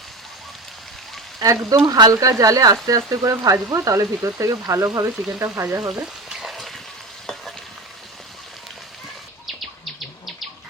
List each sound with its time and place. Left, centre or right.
1.4 s speech: right
2.2 s frying: right
3.8 s speech: right
5.9 s frying: centre